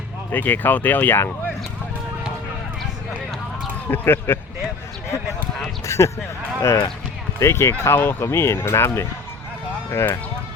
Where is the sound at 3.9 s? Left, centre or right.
Left.